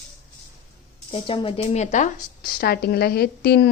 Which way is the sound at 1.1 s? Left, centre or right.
Left.